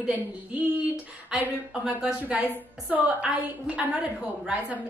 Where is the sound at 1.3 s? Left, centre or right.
Centre.